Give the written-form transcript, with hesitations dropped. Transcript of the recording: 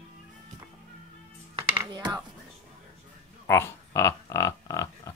พอแล้ว อ๋อ